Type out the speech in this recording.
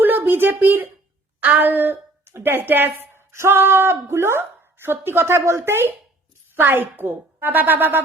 বিজেপির আল dash dash সবগুলো সত্যি কথা বলতেই সাইকো। বাবা বাবা।